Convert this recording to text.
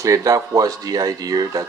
That was the idea that